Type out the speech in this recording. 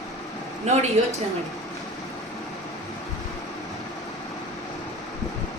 ನೋಡಿ, ಯೋಚನೆ ಮಾಡಿ.